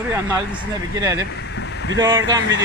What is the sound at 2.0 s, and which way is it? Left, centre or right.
Speech, centre.